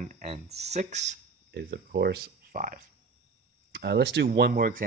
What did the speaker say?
And 6 is, of course, 5. Let's do one more example.